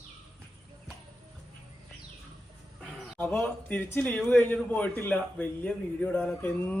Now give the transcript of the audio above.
അപ്പോൾ തിരിച്ച് ലീവ് കഴിഞ്ഞിട്ട് പോയിട്ടില്ല. വലിയ വീഡിയോ ഇടാനൊക്കെ.